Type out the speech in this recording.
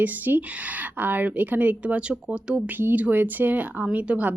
এসেছি। আর এখানে দেখতে পাচ্ছ কত ভিড় হয়েছে। আমি তো ভাব।